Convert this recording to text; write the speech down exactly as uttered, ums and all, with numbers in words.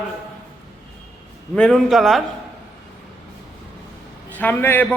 Maroon colour সামনে এবং।